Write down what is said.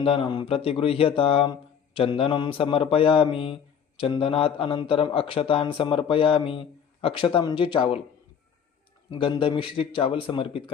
चंदनं प्रतिगृह्यतां. चंदनं समर्पयामि. चंदनात अनंतरम अक्षतान समर्पयामि. अक्षता म्हणजे चावल, गंधमिश्रित चावल समर्पित.